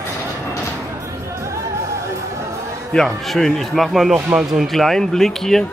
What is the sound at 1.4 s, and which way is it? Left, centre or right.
Music, right.